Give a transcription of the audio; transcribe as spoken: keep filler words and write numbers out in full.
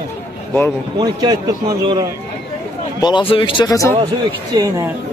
Bormi? o'n ikki aytib turibman jo'ra. Bolasi o'kicha qachon? Bolasi o'kicha yana.